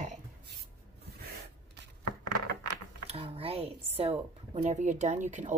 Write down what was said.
Okay. All right, so whenever you're done, you can